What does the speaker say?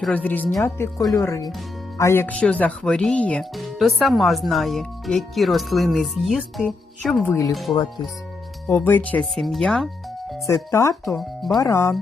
Розрізняти кольори. А якщо захворіє, то сама знає, які рослини з'їсти, щоб вилікуватись. Овеча сім'я – це тато баран.